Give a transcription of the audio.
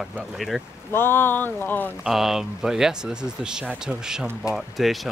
Talk about later. Long, long. But yeah, so this is the Chateau de.